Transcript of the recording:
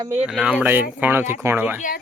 અને હમણાં એક ખોણાથી ખોણવા.